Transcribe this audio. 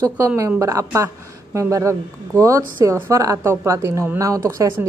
Ke member apa, member gold, silver, atau platinum. Nah, untuk saya sendiri.